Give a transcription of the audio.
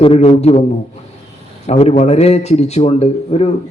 ഒരു രോഗി വന്നു. അവർ വളരെ ചിരിച്ചുകൊണ്ട് ഒരു